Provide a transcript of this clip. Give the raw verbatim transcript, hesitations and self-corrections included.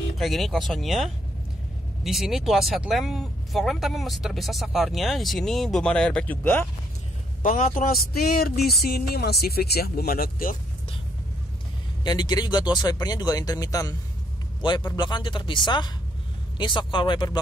Kayak gini klaksonnya. Di sini tuas headlamp, fog lamp tapi masih terpisah saklarnya. Di sini belum ada airbag juga. Pengaturan setir di sini masih fix ya, belum ada tilt. Yang di kiri juga tuas wipernya juga intermittent. Wiper belakang dia terpisah. Ini saklar wiper belakang.